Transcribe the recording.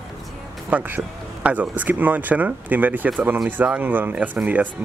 Dankeschön. Also, es gibt einen neuen Channel, den werde ich jetzt aber noch nicht sagen, sondern erst, wenn die ersten